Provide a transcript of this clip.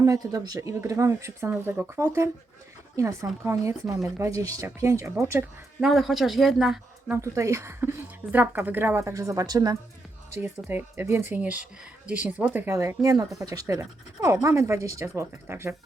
To dobrze i wygrywamy przypisaną do tego kwotę. I na sam koniec mamy 25 oboczek. No ale chociaż jedna nam tutaj zdrapka wygrała, także zobaczymy, czy jest tutaj więcej niż 10 zł, ale jak nie, no to chociaż tyle. O, mamy 20 zł, także.